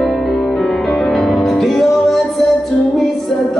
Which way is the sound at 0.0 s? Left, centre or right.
Centre.